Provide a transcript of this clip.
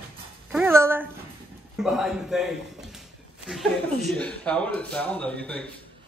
Come here, Lola. Behind the tank. You can't see it. How would it sound though, you think?